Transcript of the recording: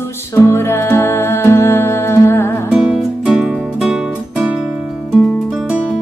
Chorar.